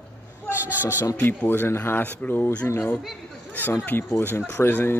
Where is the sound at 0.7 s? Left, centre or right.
Right.